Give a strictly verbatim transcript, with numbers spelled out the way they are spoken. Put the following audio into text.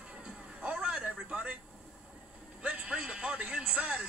All right, everybody. Let's bring the party inside.